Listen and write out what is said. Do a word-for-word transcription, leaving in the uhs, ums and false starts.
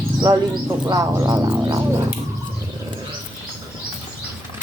ลอลิงตกเหลาเหลาเหลาเหลาเหลา